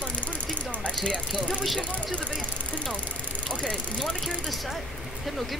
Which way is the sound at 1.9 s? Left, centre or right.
Left.